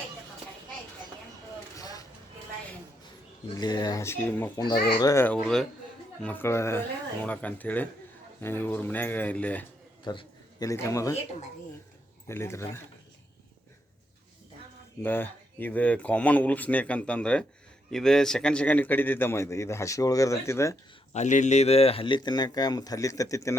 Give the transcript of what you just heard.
ಇಲ್ಲಿ ಹಾಸಿಗೆ ಮಕ್ಕೊಂಡಾರ ಅವ್ರು. ಮಕ್ಕಳ ನೋಡಕ್ಕೆ ಅಂಥೇಳಿ ಇವ್ರ ಮನ್ಯಾಗ ಇಲ್ಲಿ ತರ್. ಎಲ್ಲೈತೆ ನಮ್ಮದು? ಎಲ್ಲೈತ್ರ? ಇದು common wolf snake ಅಂತಂದ್ರೆ ಇದು ಸೆಕೆಂಡ್ ಸೆಕೆಂಡ್ ಕಡಿತೈತಮ್ಮ ಇದು. ಇದು ಹಸಿ ಒಳಗೆ ಇರ್ತೈತಿ ಇದು. ಅಲ್ಲಿ ಇಲ್ಲಿ ಇದು ಹಲ್ಲಿ ತಿನ್ನಕ್ಕೆ ಮತ್ತು ಹಲ್ಲಿ ತತ್ತಿ ತಿನ್ನಕ್ಕೆ.